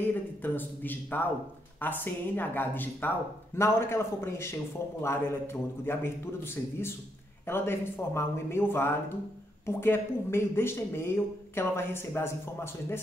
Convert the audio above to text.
De trânsito digital, a CNH digital, na hora que ela for preencher o formulário eletrônico de abertura do serviço, ela deve informar um e-mail válido, porque é por meio deste e-mail que ela vai receber as informações necessárias.